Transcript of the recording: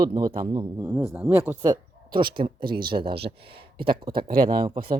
Одного там, ну не знаю, ну як оце трошки ріже даже. І так отак рядами посаджу.